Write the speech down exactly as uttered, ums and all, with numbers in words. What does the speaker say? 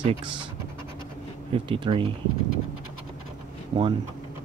Six, fifty-three, one.